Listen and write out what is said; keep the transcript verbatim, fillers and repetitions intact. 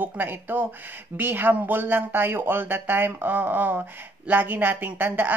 Na ito. Be humble lang tayo all the time. Oo. Lagi nating tandaan.